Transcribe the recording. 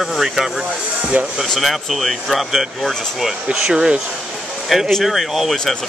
Recovered. Yeah. But it's an absolutely drop-dead gorgeous wood. It sure is. And cherry always has a